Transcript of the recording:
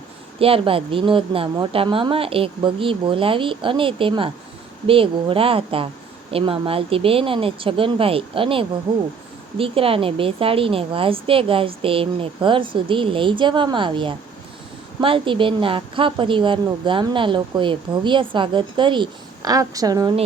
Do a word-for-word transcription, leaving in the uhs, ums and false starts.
ત્યારબાદ વિનોદના મોટા મામા એક બગી બોલાવી અને તેમાં બે ઘોડા હતા. એમાં માલતીબેન અને છગનભાઈ અને વહુ દીકરાને બેસાડીને વાજતે ગાજતે એમને ઘર સુધી લઈ જવામાં આવ્યા. માલતીબેનના આખા પરિવારનું ગામના લોકોએ ભવ્ય સ્વાગત કરી આ ક્ષણોને.